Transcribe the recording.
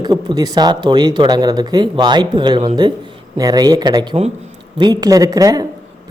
புதுசாக தொழில் தொடங்குறதுக்கு வாய்ப்புகள் வந்து நிறைய கிடைக்கும். வீட்டில் இருக்கிற.